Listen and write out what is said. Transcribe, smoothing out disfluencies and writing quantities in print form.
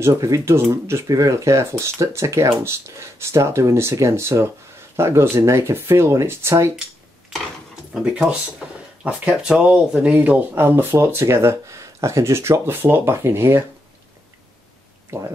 Up. If it doesn't, just be very careful, take it out and start doing this again. So that goes in there. You can feel when it's tight, and because I've kept all the needle and the float together, I can just drop the float back in here like